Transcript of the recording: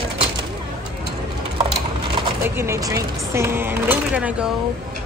They getting their drinks, and then we're gonna go.